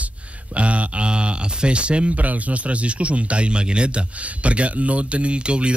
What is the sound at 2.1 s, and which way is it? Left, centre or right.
Speech, right.